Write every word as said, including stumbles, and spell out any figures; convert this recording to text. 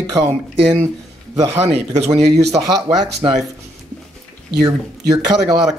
Comb in the honey, because when you use the hot wax knife, you're, you're cutting a lot of